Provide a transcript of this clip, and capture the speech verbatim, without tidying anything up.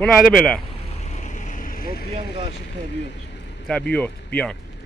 Bu nədir belə? O biyan qarşı təbiət. Təbiət, biyan.